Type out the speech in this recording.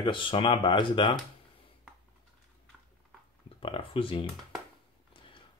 Só na base do parafusinho.